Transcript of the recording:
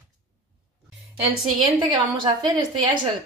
El siguiente que vamos a hacer, este ya es el